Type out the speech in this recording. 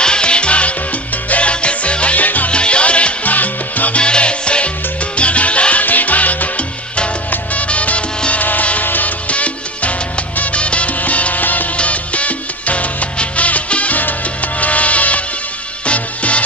Lágrima, deja que se vaya y no la llores más, no merece ni una lágrima.